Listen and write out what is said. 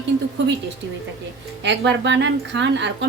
কিন্তু খুবই টেস্টি হয়ে থাকে। একবার বানান, খান আর।